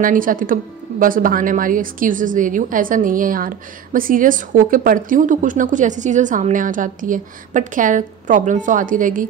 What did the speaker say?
नहीं चाहती तो बस बहाने मारी, एक्सक्यूज़ेस दे रही हूँ, ऐसा नहीं है यार। मैं सीरियस होके पढ़ती हूँ तो कुछ ना कुछ ऐसी चीज़ें सामने आ जाती है, बट खैर प्रॉब्लम्स तो आती रहेगी।